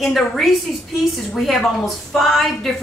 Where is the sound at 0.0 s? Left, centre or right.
Centre.